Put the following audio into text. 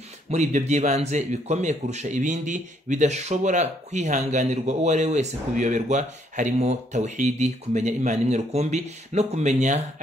Muri ibyo by'ibanze bikomeye kurusha ibindi bidashobora kwihanganirwa uwo ari we wese kubiyoberwa harimo tawhidi, kumenya Imana imwe rukumbi, no kumenya.